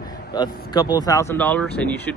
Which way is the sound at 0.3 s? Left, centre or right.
Centre.